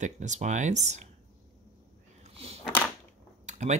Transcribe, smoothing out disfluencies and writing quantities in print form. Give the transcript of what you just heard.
Thickness-wise. I might